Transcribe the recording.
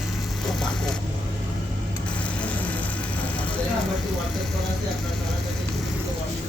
আমাদের নাম্বারটি হোয়াটসঅ্যাপ করা আছে, আপনারা।